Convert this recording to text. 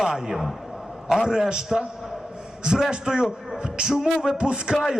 А решта? Зрештою, чому випускають?